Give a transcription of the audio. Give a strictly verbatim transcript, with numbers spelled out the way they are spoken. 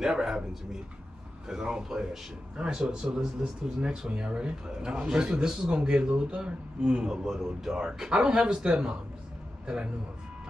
Never happened to me, cause I don't play that shit. All right, so so let's let's do the next one. Y'all ready? No, I'm ready. This was this was gonna get a little dark. Mm. A little dark. I don't have a stepmom that I know of.